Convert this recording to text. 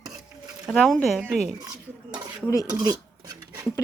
Round இப்படி இப்படி இப்படி. இப்படி.